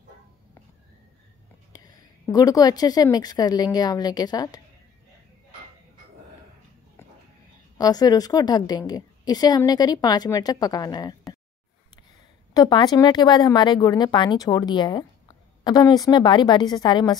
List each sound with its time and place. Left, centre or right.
2.3 s a woman's voice: centre
7.7 s a woman's voice: centre
12.5 s a woman's voice: centre